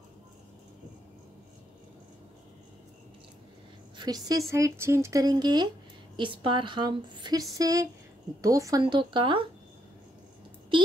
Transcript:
फिर से side change करेंगे। इस बार हम फिर से 2 फंदों का 3